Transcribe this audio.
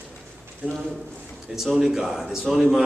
You know, it's only God. It's only my